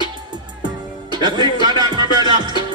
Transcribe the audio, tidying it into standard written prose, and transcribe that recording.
You think of that, my brother?